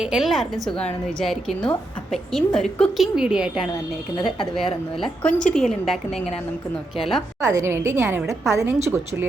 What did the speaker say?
എല്ലാവർക്കും സുഖമാണെന്ന് വിചാരിക്കുന്നു. അപ്പം ഇന്നൊരു കുക്കിംഗ് വീഡിയോ ആയിട്ടാണ് വന്നേക്കുന്നത്. അത് വേറെ ഒന്നുമല്ല, കൊഞ്ച് തീയൽ ഉണ്ടാക്കുന്നത് എങ്ങനെയാണെന്ന് നമുക്ക് നോക്കിയാലോ. അപ്പോൾ അതിനുവേണ്ടി ഞാനിവിടെ 15 കൊച്ചുള്ളി.